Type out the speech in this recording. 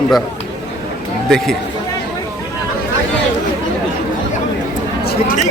আমরা দেখি।